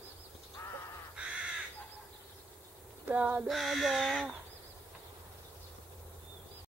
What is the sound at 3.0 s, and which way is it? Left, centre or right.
Child singing, right.